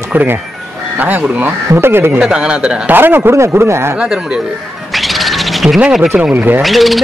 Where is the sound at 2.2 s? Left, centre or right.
Centre.